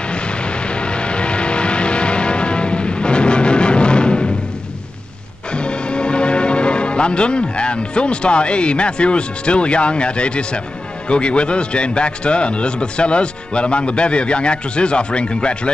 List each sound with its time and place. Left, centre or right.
0.1 s vehicle: left
5.5 s a man's voice: left